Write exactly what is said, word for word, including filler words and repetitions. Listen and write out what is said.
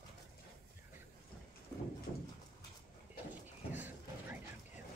Right.